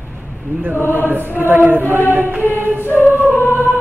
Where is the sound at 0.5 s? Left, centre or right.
Right.